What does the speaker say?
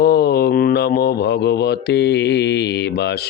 ওং নমো ভগবতে।